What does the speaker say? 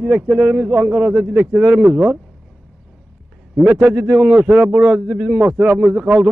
Dilekçelerimiz, Ankara'da dilekçelerimiz var. Mete dedi ondan sonra burada dedi bizim masrafımızı kaldı.